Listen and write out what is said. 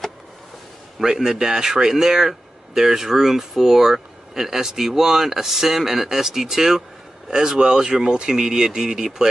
Right in the dash, right in there, there's room for an SD1, a SIM, and an SD2, as well as your multimedia DVD player.